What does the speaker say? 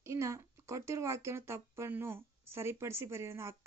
ಇನ್ನು ಕೊಟ್ಟಿರುವ ವಾಕ್ಯವನ್ನು ತಪ್ಪನ್ನು ಸರಿಪಡಿಸಿ ಬರೆಯೋಣ. ಅಕ್ಕ.